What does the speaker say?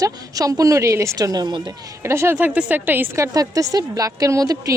সম্পূর্ণ রিয়েল স্টোনের মধ্যে। এটার সাথে থাকতেছে একটা স্কার্ট থাকতেছে ব্ল্যাকের মধ্যে।